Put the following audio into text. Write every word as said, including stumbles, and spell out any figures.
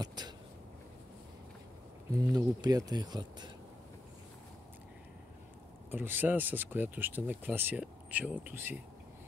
Много приятен хлад. Роса, с която ще наквася челото си.